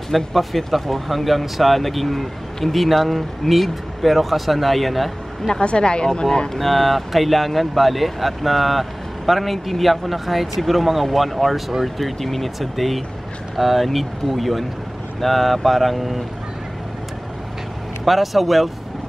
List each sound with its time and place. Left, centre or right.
0.1 s speech: centre
5.5 s speech: left
6.5 s speech: centre
18.0 s speech: centre